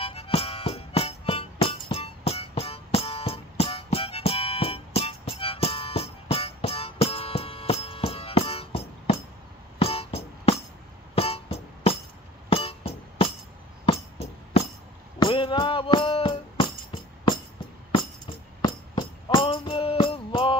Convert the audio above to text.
When I was on the law.